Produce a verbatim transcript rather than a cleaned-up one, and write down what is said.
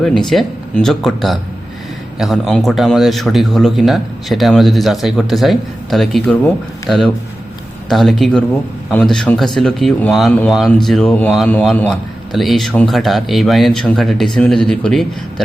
নিচে যোগ করতে হবে। এখন অঙ্কটা আমাদের সঠিক হলো কি না সেটা আমরা যদি যাচাই করতে চাই, তাহলে কি করব? তাহলে তাহলে কি করব? আমাদের সংখ্যা ছিল কি one one zero one one one. তাহলে এই সংখ্যাটার, এই বাইনারি সংখ্যাটা ডেসিমেলে যদি করি তাহলে।